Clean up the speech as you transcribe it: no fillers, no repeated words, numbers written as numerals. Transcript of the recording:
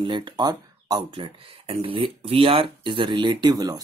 Inlet or outlet, and VR is the relative velocity.